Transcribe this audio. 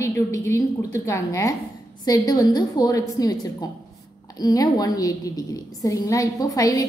2 டிகிரின்னு கொடுத்துருக்காங்க. செட்டு வந்து 4xன்னு வச்சுருக்கோம். இங்கே 180 டிகிரி, சரிங்களா? இப்போ 5.